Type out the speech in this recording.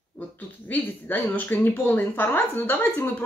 Вот тут видите, да, немножко неполная информация, но давайте мы